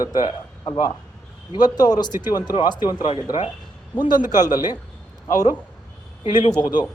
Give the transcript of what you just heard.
ಅಲ್ವಾ? ಇವತ್ತು ಅವರು ಸ್ಥಿತಿವಂತರು, ಆಸ್ತಿವಂತರಾಗಿದ್ದರೆ ಮುಂದೊಂದು ಕಾಲದಲ್ಲಿ ಅವರು ಇಳಿಲೂಬಹುದು.